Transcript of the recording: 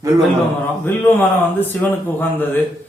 வில்வ மரம். வில்வ மரம் வந்து சிவனுக்கு உகந்தது.